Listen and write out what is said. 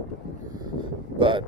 But